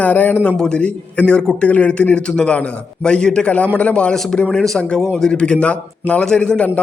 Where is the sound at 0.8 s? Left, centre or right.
Left.